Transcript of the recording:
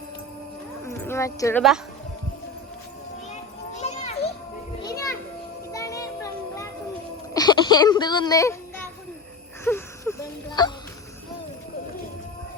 ഇനി മറ്റൊരു ബാ. എന്ത് കുന്നേ?